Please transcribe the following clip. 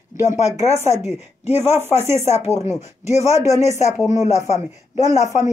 Donc, par grâce à Dieu, Dieu va effacer ça pour nous. Dieu va donner ça pour nous, la famille. Donc, la famille.